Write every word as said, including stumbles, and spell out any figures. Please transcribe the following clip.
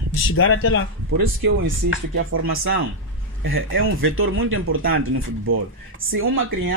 De chegar até lá. Por isso que eu insisto que a formação é um vetor muito importante no futebol. Se uma criança